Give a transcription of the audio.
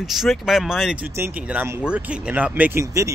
Trick my mind into thinking that I'm working and not making videos.